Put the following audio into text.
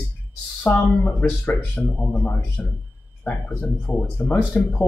Some restriction on the motion, backwards and forwards. The most important